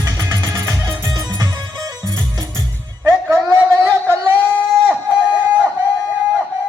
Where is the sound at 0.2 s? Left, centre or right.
Right.